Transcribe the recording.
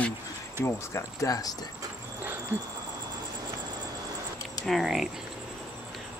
You almost got dusted. All right.